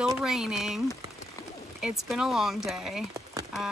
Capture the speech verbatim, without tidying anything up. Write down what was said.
Still raining. It's been a long day.